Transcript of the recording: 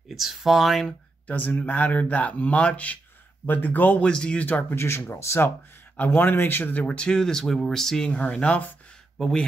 It's fine. Doesn't matter that much. But the goal was to use Dark Magician Girl. So I wanted to make sure that there were two. This way we were seeing her enough. But we